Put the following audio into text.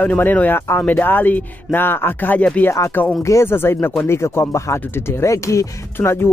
Hayo ni maneno ya Ahmed Ally, na akaja pia akaongeza zaidi na kuandika kwamba hatutetereki, tunajua.